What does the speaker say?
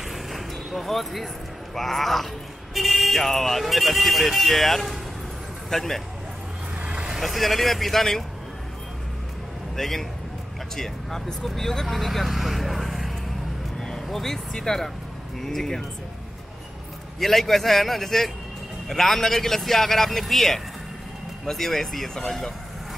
बहुत ही वाह क्या बात है, लस्सी बड़ी अच्छी है यार, सच में। लस्सी जनरली मैं पीता नहीं हूँ, लेकिन अच्छी है। आप इसको पियोगे, पीने की आदत पड़ जाएगी। वो भी सीताराम जी के यहाँ से। ये लाइक वैसा है ना, जैसे रामनगर की लस्सी अगर आपने पी है, बस ये वैसी है समझ लो।